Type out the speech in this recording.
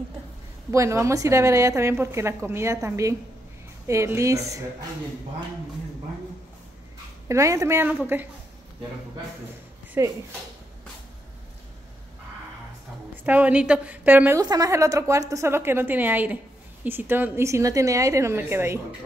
Bueno, vamos a ir a ver allá también porque la comida también. Elis. Ay, el baño, mira el baño. El baño también ya lo enfoqué. ¿Ya lo enfocaste? Sí. Ah, está bonito. Está bonito, pero me gusta más el otro cuarto, solo que no tiene aire. Y si no tiene aire, no me quedo ahí.